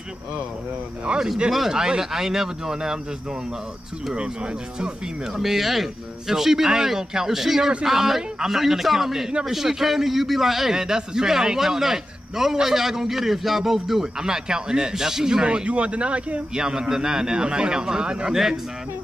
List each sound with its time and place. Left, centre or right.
1.1 s speech: right
1.5 s a man's voice: centre
4.1 s speech: right
5.3 s a man's voice: centre; by 16.4 s right
16.5 s a man's voice: centre